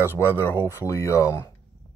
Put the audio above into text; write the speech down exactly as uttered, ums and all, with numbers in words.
Weather. Hopefully, um,